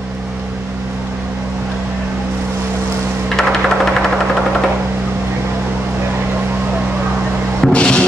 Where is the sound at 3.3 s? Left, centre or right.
Centre.